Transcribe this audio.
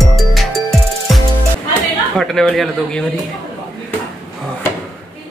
फटने वाली हालत हो गई है मेरी।